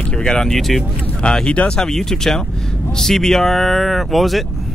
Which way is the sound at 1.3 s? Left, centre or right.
Left.